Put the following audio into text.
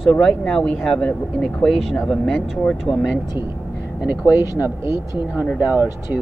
So right now we have an equation of a mentor to a mentee, an equation of $1,800 to